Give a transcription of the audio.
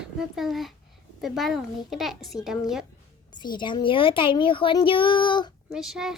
ไม่เป็นไร ไปบ้านหลังนี้ก็ได้สีดำเยอะ สีดำเยอะแต่มีคนอยู่ ไม่ใช่